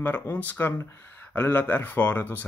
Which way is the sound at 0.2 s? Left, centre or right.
Left.